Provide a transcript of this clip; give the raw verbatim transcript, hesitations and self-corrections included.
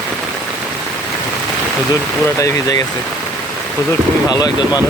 হুজুর পুরোটাই ভিজে গেছে। হুজুর খুবই ভালো একজন মানুষ।